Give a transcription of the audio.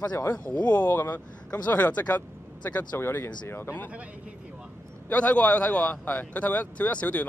花姐話：好喎咁樣，咁所以就即刻即刻做咗呢件事咯。咁有冇睇過 AK 跳啊？有睇過啊，有睇過啊，係佢睇過跳一小段。